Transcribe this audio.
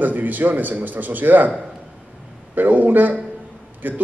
Divisiones en nuestra sociedad, pero una que